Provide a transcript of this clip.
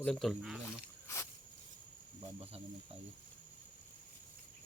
Ulan, tol. Ulan, no? Babasa naman tayo.